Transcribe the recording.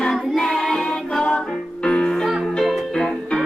Żadnego.